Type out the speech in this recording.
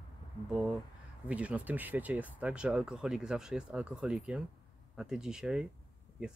Bo widzisz, no w tym świecie jest tak, że alkoholik zawsze jest alkoholikiem, a ty dzisiaj jesteś.